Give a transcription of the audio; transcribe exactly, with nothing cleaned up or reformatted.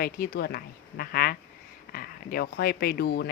ไปที่ตัวไหนนะคะ เดี๋ยวค่อยไปดูใน